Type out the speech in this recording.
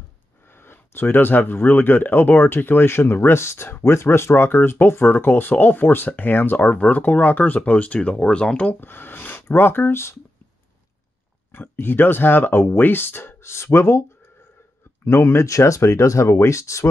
So he does have really good elbow articulation, the wrist with wrist rockers, both vertical. So all four hands are vertical rockers opposed to the horizontal rockers. He does have a waist swivel. No mid-chest, but he does have a waist swivel.